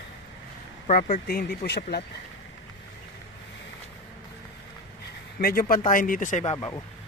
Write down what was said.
Property, hindi po siya flat. Medyo pantayin dito sa ibabaw.